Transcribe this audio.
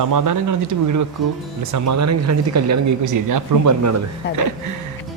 സമാധാനം കളഞ്ഞിട്ട് വീട് വെക്കൂ, അല്ലെ സമാധാനം കളഞ്ഞിട്ട് കല്യാണം കഴിക്കൂ. ശരി, ഞാൻ എപ്പോഴും പറഞ്ഞാണത്.